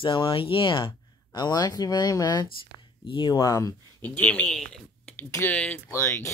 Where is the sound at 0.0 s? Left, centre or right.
Left.